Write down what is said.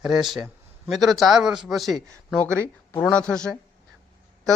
રહેશે. મિત્રો, 4 વર્ષ પછી નોકરી પૂર્ણ થશે.